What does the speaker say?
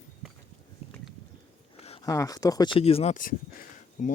А хто хоче дізнатися,